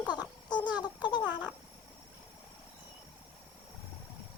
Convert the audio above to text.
തരാം. ഇനി അടുത്തത് കാണാം.